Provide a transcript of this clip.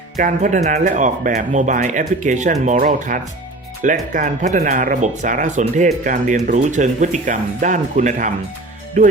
การพัฒนาและออกแบบโมบายแอปพลิเคชัน Moral Touch และการพัฒนาระบบสารสนเทศการเรียนรู้เชิงพฤติกรรมด้านคุณธรรม ด้วย